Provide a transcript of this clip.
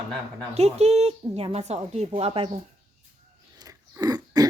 น้ำกับน้ำ กิ๊กกิ๊ก อย่ามาเสาะกี้ผู้เอาไปผู้